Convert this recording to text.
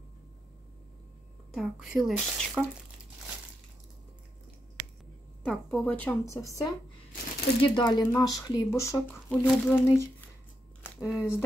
Так, філешечка. Так, по овочам це все. Тоді далі наш хлібушок улюблений. З